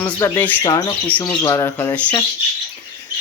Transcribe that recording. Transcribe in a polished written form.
5 tane kuşumuz var arkadaşlar.